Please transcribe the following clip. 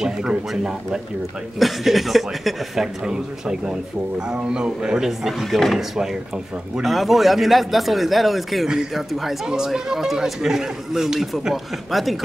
Swagger to not let your mistakes affect how you play going forward. I don't know, man. Where does the ego and the swagger come from? That always came with me all through high school, like all through high school and little league football. But I think.